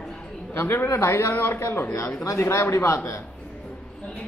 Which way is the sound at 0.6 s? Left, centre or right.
Left.